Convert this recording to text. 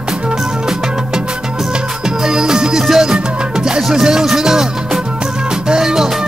ايوا les éditeurs تاع الجزائر وجنرال. ايوا.